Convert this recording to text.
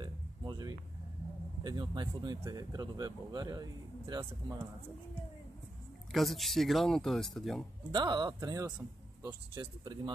Може би един от най-футболните градове в България и трябва да се помага на децата. Каза, че си играл на този стадион. Да, тренирал съм доста често преди.